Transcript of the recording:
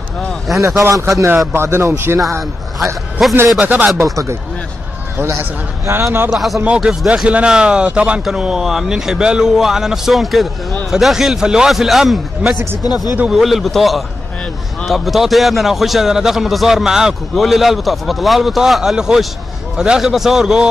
إحنا طبعا خدنا بعضنا ومشينا، خفنا يبقى تبع البلطجيه. ماشي. هو اللي حصل حاجة؟ يعني أنا النهارده حصل موقف داخل، أنا طبعا كانوا عاملين حبال وعلى نفسهم كده، فداخل فاللي واقف الأمن ماسك سكينة في ايده وبيقول لي البطاقة. طب بطاقة إيه يا ابني؟ أنا هخش، أنا داخل متظاهر معاكم. بيقول لي لا البطاقة، فبطلع له البطاقة، قال لي خش. فداخل بصور جوه.